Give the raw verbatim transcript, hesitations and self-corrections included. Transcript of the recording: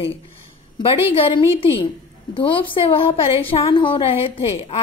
बड़ी गर्मी थी, धूप से वह परेशान हो रहे थे।